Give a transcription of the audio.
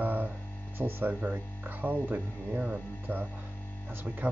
It's also very cold in here, and as we come